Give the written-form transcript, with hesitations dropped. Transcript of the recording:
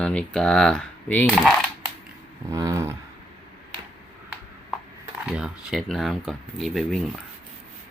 นาฬิกาวิ่ง เดี๋ยวเช็ดน้ำก่อนยี่ไปวิ่งมา